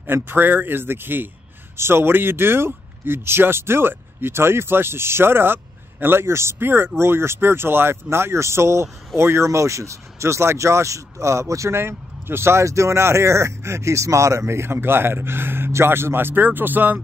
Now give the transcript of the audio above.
And prayer is the key. So what do you do? You just do it. You tell your flesh to shut up and let your spirit rule your spiritual life, not your soul or your emotions. Just like Josh, what's your name? Josiah's doing out here. He smiled at me. I'm glad. Josh is my spiritual son.